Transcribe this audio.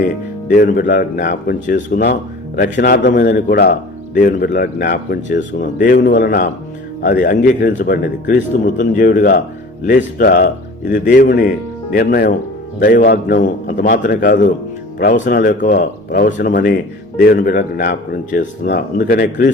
దేవుని బిడ్డలారా జ్ఞాపకం చేసుకుందాం. రక్షణార్థమైందని కూడా దేవుని బిడ్డలారా జ్ఞాపకం చేసుకుందాం. దేవుని వలన అది అంగీకరించబడినది. క్రీస్తు మృత్యుంజయుడిగా లేచుట ఇది దేవుని నిర్ణయం, దైవాజ్ఞము. అంత మాత్రమే కాదు, ప్రవచనాల యొక్క ప్రవచనమని దేవుని బిడ్డ జ్ఞాపకం చేస్తున్నాం. అందుకనే క్రీస్తు.